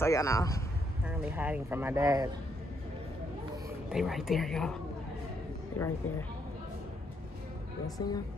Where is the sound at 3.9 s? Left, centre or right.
Centre.